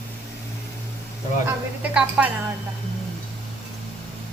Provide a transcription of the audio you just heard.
આવી રીતે કાપવાના અડધા.